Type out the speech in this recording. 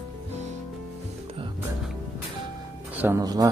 Так. Санузла.